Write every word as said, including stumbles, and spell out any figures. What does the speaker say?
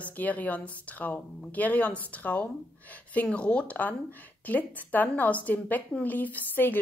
Gereons Traum. Gereons Traum fing rot an, glitt dann aus dem Becken, lief.